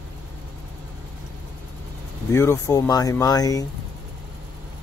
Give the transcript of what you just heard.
Beautiful mahi-mahi.